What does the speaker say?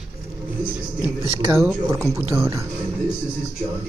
El pescado por computadora.